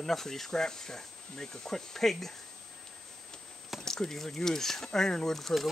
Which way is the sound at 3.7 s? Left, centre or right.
Centre.